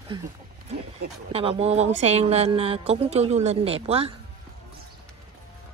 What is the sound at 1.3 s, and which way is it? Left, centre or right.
Speech, centre.